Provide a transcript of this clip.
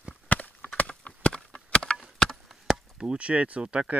Получается вот такая.